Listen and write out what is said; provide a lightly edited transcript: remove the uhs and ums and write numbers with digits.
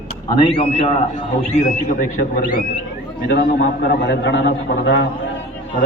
अनेक आमच्या हौशी रसिक प्रेक्षक वर्ग. मित्रांनो, माफ करा, बऱ्याच जणांना स्पर्धा.